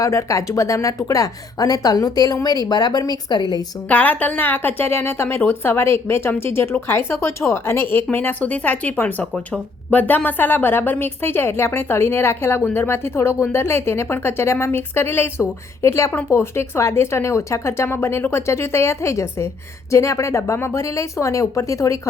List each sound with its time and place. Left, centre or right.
0.0 s a woman's voice: left
3.8 s a woman's voice: left